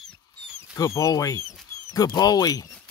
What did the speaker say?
Good boy. Good boy.